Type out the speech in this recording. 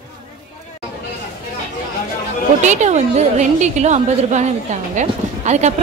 Potato வந்து 2 kilo 50 ரூபான்னு விற்றாங்க. அதுக்கப்புறம்.